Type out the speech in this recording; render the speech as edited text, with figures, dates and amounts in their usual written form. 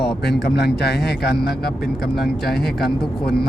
เป็นกำลังใจให้กันนะครับ เป็นกำลังใจให้กันทุกคน